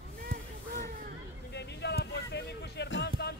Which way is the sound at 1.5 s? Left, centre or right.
Left.